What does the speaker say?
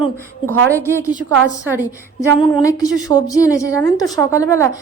ঘরে গিয়ে কিছু কাজ সারি, যেমন অনেক কিছু সবজি এনেছে জানেন তো সকালবেলা।